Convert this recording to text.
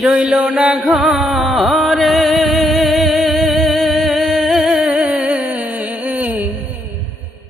রইল না ঘরে।